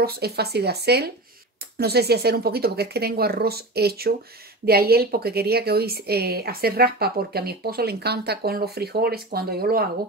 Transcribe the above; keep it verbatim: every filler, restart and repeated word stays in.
Es fácil de hacer. No sé si hacer un poquito porque es que tengo arroz hecho de ayer porque quería que hoy eh, hacer raspa porque a mi esposo le encanta con los frijoles cuando yo lo hago.